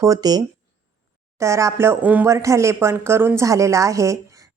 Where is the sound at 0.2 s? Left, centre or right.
Right.